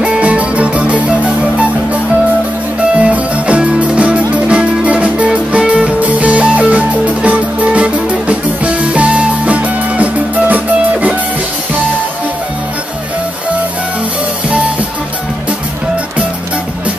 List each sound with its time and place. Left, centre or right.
0.0 s music: right
3.0 s music: right